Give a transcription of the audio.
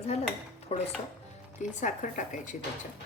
झालं थोडंसं की साखर टाकायची त्याच्यात.